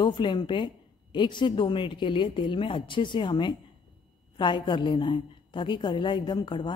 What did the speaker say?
Low flame पे 1 से 2 minute के लिए तेल में अच्छे से हमें फ्राई कर लेना है ताकि करेला एकदम कड़वा।